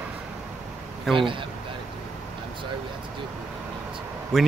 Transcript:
We gotta do it. I'm sorry we have to do it, but we need to. We